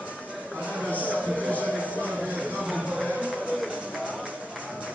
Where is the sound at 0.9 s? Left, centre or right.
Right.